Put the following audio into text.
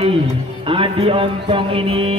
Adi Ompong ini.